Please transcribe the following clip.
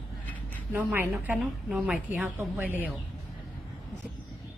หน่อไม้เนาะค่ะเนาะหน่อไม้ที่เฮาต้มไว้แล้ว